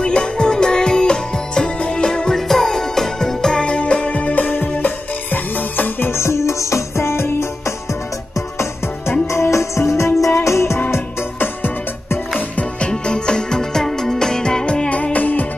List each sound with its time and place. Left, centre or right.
0.0 s music: centre
2.0 s music: centre
3.6 s music: centre
4.2 s music: left
6.2 s music: left
9.3 s music: left
10.9 s music: left
12.5 s music: centre
14.9 s music: left